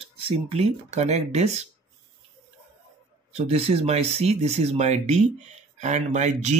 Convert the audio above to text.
Simply connect this. So this is my C, this is my D, and my G.